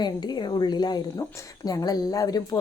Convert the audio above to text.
വേണ്ടി ഉള്ളിലായിരുന്നു. ഞങ്ങളെല്ലാവരും.